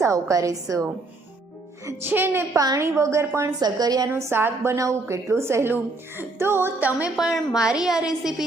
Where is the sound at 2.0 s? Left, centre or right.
Right.